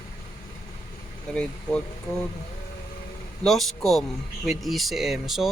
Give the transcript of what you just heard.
Read fault code. Lost com with ECM. So,